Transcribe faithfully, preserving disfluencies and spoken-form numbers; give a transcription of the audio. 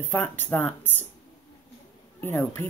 The fact that, you know, people